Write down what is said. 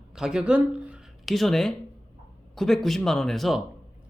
가격은 기존에 990만원에서